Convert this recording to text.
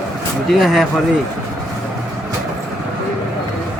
Meeting হ্যাঁ করে।